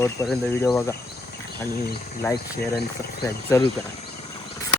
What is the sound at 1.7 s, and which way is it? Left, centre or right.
Speech, left.